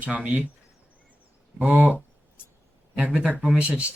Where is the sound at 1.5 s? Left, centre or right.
Right.